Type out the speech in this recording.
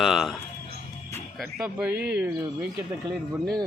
கர்ப்பப்பை வீக்கத்தை கிளியர் பண்ணி.